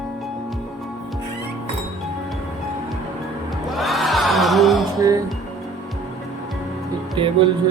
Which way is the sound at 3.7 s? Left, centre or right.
Centre.